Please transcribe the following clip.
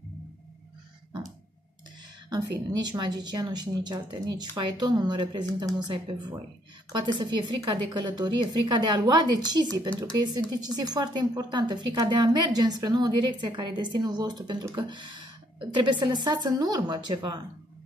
Nu. În fine, nici magicianul și nici alte, nici faetonul nu reprezintă musai pe voi. Poate să fie frica de călătorie, frica de a lua decizii, pentru că este o decizie foarte importantă, frica de a merge înspre nouă direcție care e destinul vostru, pentru că trebuie să lăsați în urmă ceva.